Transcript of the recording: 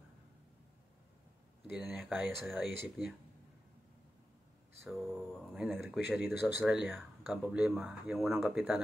Hindi na niya kaya sa isip niya. So, ngayon nag-request siya dito sa Australia. Ang problema, yung unang kapitan.